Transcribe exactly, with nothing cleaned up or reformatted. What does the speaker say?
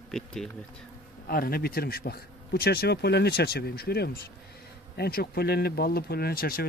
Bitti, evet. Arını bitirmiş bak. Bu çerçeve polenli çerçeveymiş, görüyor musun? En çok polenli, ballı polenli çerçeve.